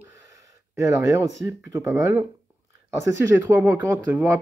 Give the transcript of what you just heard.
Et à l'arrière aussi, plutôt pas mal. Alors celle-ci, j'ai trouvé en brocante, vous vous